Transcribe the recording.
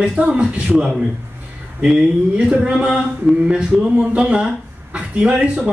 Molestaba más que ayudarme. Y este programa me ayudó un montón a activar eso.